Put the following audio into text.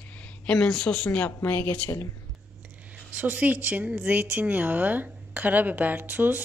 Hemen sosunu yapmaya geçelim. Sosu için zeytinyağı, karabiber, tuz.